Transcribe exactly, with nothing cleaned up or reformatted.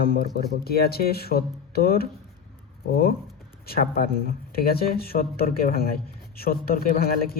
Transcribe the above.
নম্বর করব। কি আছে? সত্তর ও ছাপান্ন, ঠিক আছে? সত্তরকে ভাঙাই, সত্তরকে ভাঙালে কি?